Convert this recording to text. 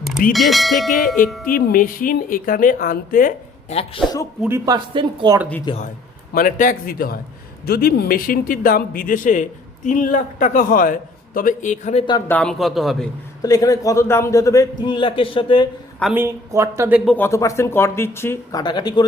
বিদেশ থেকে একটি মেশিন এখানে আনতে 120% কর দিতে হয়, মানে ট্যাক্স দিতে হয়। যদি মেশিনটির দাম বিদেশে 3 লাখ টাকা হয়, তবে এখানে তার দাম কত হবে? তাহলে এখানে কত দাম দিতে হবে? 3 লাখের সাথে আমি করটা দেখব কত পার্সেন্ট কর দিচ্ছি, কাটাকাটি করে।